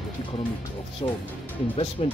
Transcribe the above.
Economic growth. So investment.